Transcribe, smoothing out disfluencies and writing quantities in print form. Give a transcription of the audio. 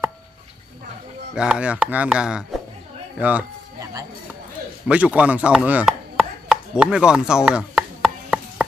Gà kìa, ngan gà. Kìa. Mấy chục con đằng sau nữa kìa. 40 con sau kìa.